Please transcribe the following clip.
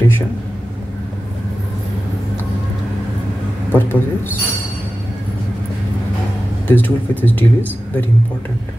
Purposes. This dual phase steel is very important.